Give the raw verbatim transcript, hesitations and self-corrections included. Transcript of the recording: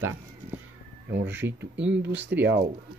É um jeito industrial.